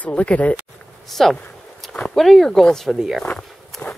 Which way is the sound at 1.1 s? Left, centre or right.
Centre.